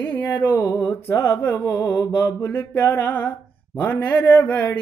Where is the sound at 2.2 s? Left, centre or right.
Left.